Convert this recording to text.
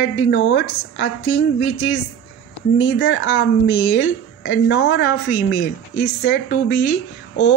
Denotes a thing which is neither a male nor a female is said to be.